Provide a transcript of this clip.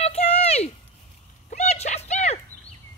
Okay! Come on, Chester!